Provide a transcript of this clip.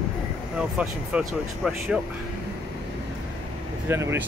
An old-fashioned Photo Express shop. If there's anybody